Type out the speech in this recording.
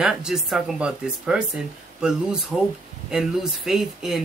Not just talking about this person, but lose hope and lose faith in.